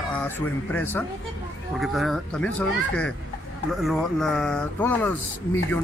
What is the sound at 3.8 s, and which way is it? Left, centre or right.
Speech, centre.